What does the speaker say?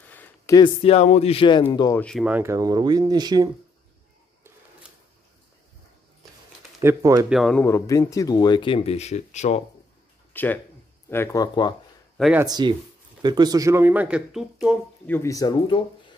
Che stiamo dicendo? Ci manca il numero 15. E poi abbiamo il numero 22 che invece c'è. Eccola qua. Ragazzi, per questo cielo mi manca è tutto. Io vi saluto.